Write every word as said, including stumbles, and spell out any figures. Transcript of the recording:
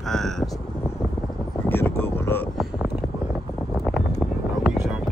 Pines and get a good one up. But you know, we jumped.